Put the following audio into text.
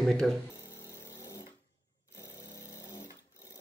Meter.